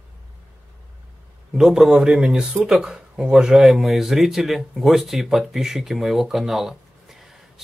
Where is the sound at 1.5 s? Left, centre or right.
Centre.